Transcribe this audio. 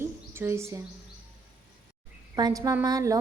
જોઈશે. પાંચમામાં.